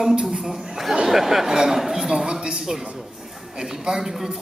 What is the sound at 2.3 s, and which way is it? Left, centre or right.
Speech, right.